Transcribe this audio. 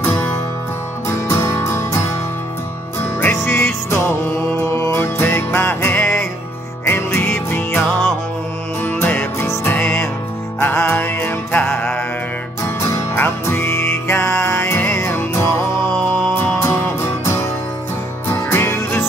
Precious Lord, take my hand and lead me on. Let me stand. I am tired, I'm weak, I am worn. Through the